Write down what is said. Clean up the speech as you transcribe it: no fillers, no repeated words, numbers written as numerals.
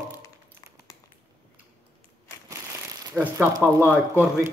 E scappa là e corri.